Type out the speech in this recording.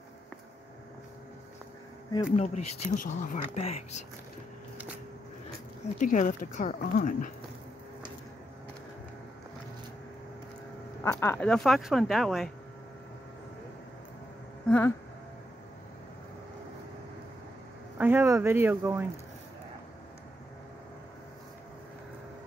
I hope nobody steals all of our bags. I think I left the car on. The fox went that way. Uh-huh. I have a video going.